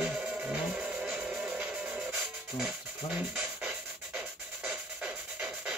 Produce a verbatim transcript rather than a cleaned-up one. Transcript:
Start to play.